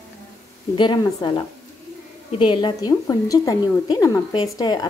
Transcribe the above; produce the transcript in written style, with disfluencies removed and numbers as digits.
கரம் மசாலா. இது எல்லாத்தையும் கொஞ்சம் தண்ணி ஊற்றி நம்ம பேஸ்ட்டை.